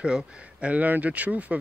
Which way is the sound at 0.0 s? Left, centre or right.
Right.